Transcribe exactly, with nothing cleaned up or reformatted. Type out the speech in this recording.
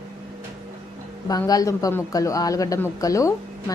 బంగాళదుంప ముక్కలు, ఆలుగడ్డ ముక్కలు.